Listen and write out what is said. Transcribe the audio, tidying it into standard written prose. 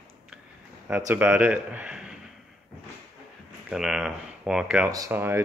That's about it. Gonna walk outside.